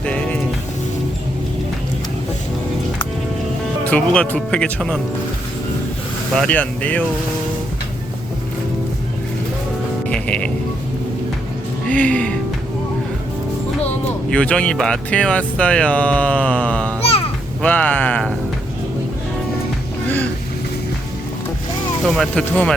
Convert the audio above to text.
네. 두부가 두 팩에 1,000원. 말이 안 돼요. 헤헤. 어머 어머. 요정이 마트에 왔어요. 와. 토마토 토마토.